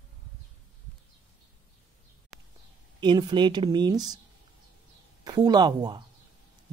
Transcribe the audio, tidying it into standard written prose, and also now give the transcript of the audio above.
Inflated means फूला हुआ।